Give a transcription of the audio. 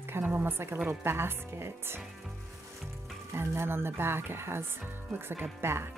Kind of almost like a little basket. And then on the back it has, looks like a bat.